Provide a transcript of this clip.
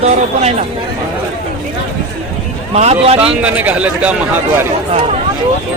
पण आहे ना महाद्वारी. लोटांगण घालत का महाद्वारी.